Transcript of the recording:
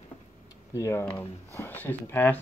The season pass.